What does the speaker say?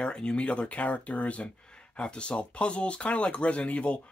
And you meet other characters and have to solve puzzles, kind of like Resident Evil.